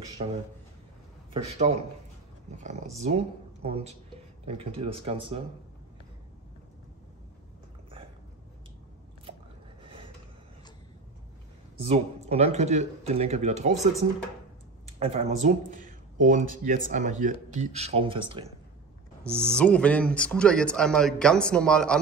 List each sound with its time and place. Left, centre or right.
0.2 s speech: right
3.0 s speech: centre
9.8 s a sound: centre
11.8 s speech: centre
14.9 s speech: centre
19.2 s speech: centre